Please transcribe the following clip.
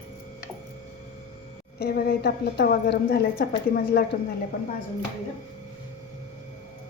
हे बघा, इथं आपला तवा गरम झाला आहे. चपाती माझी लाटून झाली, आपण भाजून घेऊया.